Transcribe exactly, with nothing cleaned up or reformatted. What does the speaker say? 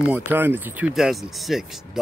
One more time, it's a two thousand six.